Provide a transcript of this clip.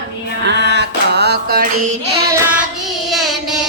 આ કકડીને લાગી એને.